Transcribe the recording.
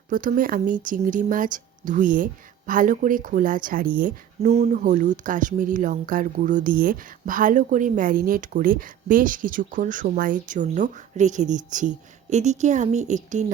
প্রথমে আমি চিংড়ি মাছ ধুয়ে ভালো করে খোলা ছাড়িয়ে নুন, হলুদ, কাশ্মীরি লঙ্কার গুঁড়ো দিয়ে ভালো করে ম্যারিনেট করে বেশ কিছুক্ষণ সময়ের জন্য রেখে দিচ্ছি। এদিকে আমি একটি